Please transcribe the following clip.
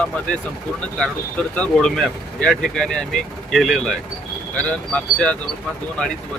मध्ये संपूर्ण कारडोत्तरचा रोडमॅप या ठिकाणी आम्ही केलेला आहे, कारण मागच्या जवळपास 2-2.5.